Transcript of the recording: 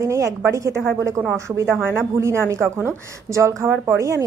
নেই, একবারই খেতে হয় বলে কোনো অসুবিধা হয় না, ভুলি না আমি কখনো। জল খাওয়ার পরেই আমি।